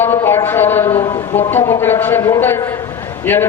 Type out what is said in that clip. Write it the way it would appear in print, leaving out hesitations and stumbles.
పాఠశాలల్లో మొత్తం 1,00,180.